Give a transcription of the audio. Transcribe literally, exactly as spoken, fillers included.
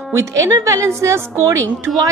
With Enner Valencia scoring twice.